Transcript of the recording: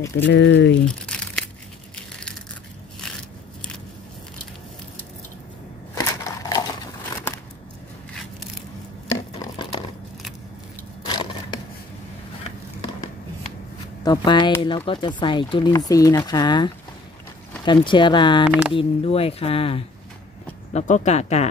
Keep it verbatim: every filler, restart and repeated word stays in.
ไปเลย ต่อไปเราก็จะใส่จุลินทรีย์นะคะ กันเชื้อราในดินด้วยค่ะ แล้วก็กะกะ